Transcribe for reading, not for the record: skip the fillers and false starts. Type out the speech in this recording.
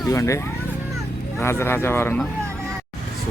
ఇదిగోండి రాజరాజవరం.